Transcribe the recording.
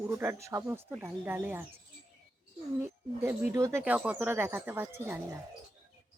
পুরোটা সমস্ত ডালে ডালে আছে। এমনি ভিডিওতে কেউ কতটা দেখাতে পারছি জানি না।